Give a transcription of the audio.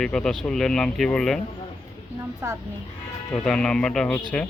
এই কথা শুনলেন, নাম কি বললেন? নাম চাঁদনি। তো তার নাম্বারটা হচ্ছে?